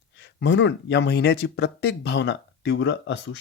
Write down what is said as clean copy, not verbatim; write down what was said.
म्हणून या महिन्याची प्रत्येक भावना तीव्र असू.